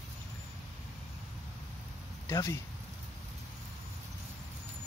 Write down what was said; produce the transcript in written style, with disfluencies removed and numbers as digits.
Dovey.